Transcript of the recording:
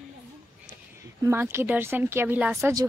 माँ के दर्शन की अभिलाषा जो।